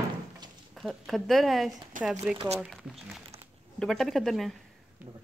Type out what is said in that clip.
खद्दर है फैब्रिक और दुपट्टा भी खद्दर में है।